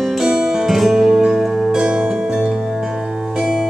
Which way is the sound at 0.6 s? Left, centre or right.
Centre.